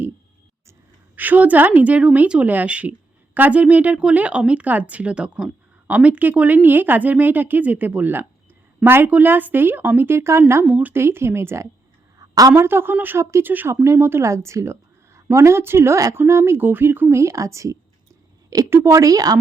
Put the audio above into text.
সোজা নিজের রুমেই চলে আসি। কাজের মেয়েটার কোলে অমিত কাঁদছিল তখন। অমিতকে কোলে নিয়ে কাজের মেয়েটাকে যেতে বললাম। মায়ের কোলে আসতেই অমিতের কান্না মুহূর্তেই থেমে যায়। আমার তখনও সব কিছু স্বপ্নের মতো লাগছিল। মনে হচ্ছিল এখনও আমি গভীর ঘুমেই আছি। একটু পরেই।